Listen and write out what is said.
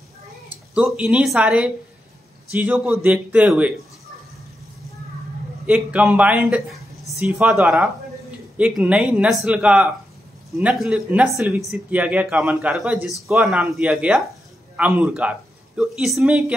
तो इन्हीं सारे चीज़ों को देखते हुए एक कंबाइंड सीफा द्वारा एक नई नस्ल का नस्ल विकसित किया गया कॉमन कार्प का, जिसका नाम दिया गया अमूर कार्प। तो इसमें क्या